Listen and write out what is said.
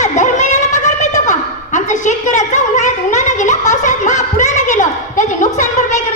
दर महिन्याला पगार मिळतो का? आमच्या शेतकऱ्याचं उन्हाळ्यात उन्हानं गेलं, पावसाळ्यात महापुरानं गेलं, त्याची नुकसान भरपाई.